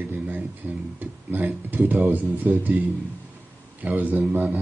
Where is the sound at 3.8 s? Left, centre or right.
Right.